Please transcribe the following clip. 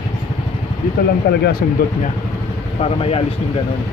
Dito lang talaga sundot niya para maialis yung ganon.